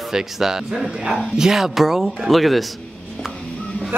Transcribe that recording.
Fix that. Is that a dab? Yeah, bro. Look at this.